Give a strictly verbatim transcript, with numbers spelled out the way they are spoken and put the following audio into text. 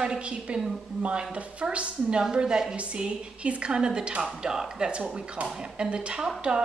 To keep in mind the first number that you see, he's kind of the top dog. That's what we call him. And the top dog.